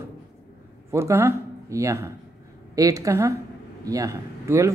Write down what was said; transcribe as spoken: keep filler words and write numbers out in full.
Four कहाँ? यहाँ। Eight कहाँ? यहाँ। ट्वेल्व।